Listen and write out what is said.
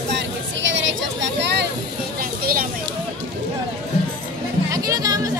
Parque. Sigue derecho hasta acá y tranquilamente. Aquí lo que vamos a